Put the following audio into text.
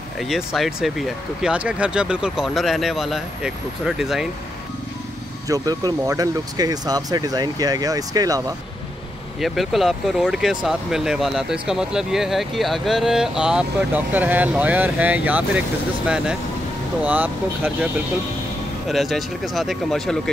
ये साइड से भी है, क्योंकि आज का घर जो है बिल्कुल कॉर्नर रहने वाला है। एक खूबसूरत डिज़ाइन जो बिल्कुल मॉडर्न लुक्स के हिसाब से डिज़ाइन किया गया। इसके अलावा ये बिल्कुल आपको रोड के साथ मिलने वाला है। तो इसका मतलब ये है कि अगर आप डॉक्टर हैं, लॉयर हैं या फिर एक बिजनेसमैन हैं, तो आपको घर जो है बिल्कुल रेजिडेंशियल के साथ एक कमर्शियल लोकेशन।